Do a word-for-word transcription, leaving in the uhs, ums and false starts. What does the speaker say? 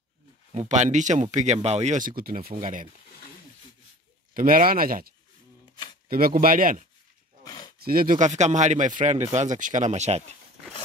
Mpandishe, mpige mbao. Hiyo siku tunafunga renta. Tumeelewana, Chacha? Tumekubaliana? Sije tukafika mahali, my friend, tuanze kushikana mashati.